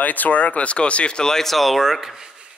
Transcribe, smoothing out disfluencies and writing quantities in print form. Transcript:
Lights work. Let's go see if the lights all work.